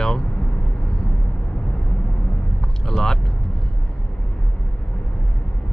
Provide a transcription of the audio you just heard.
Down a lot.